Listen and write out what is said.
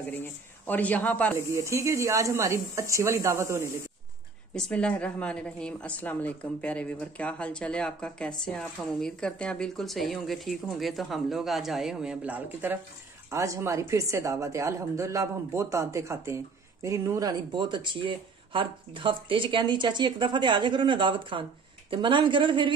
रही हैं और यहाँ पर लगी है। ठीक है जी, आज हमारी अच्छी वाली दावत होने लगी। बिस्मिल्लाहिर्रहमानिर्रहीम। अस्सलाम वालेकुम प्यारे व्यूअर, क्या हाल चाल है आपका, कैसे हैं आप? हम उम्मीद करते हैं आप बिल्कुल सही होंगे, ठीक होंगे। तो हम लोग आज आए हुए हैं बिलाल की तरफ। आज हमारी फिर से दावत है। अल्हम्दुलिल्लाह अब हम बहुत दावतें खाते हैं। मेरी नूह रानी बहुत अच्छी है, हर हफ्ते च कहंदी चाची एक दफ़ा ते आ जाया करो ना दावत खान, ते मना भी करो तो फिर।